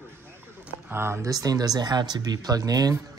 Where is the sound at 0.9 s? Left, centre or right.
Right.